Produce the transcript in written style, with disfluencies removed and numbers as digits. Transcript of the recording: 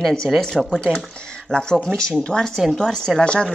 Bineînțeles, făcute la foc mic și întoarse, întoarse la jarul.